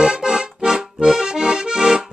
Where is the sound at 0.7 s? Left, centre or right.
Centre.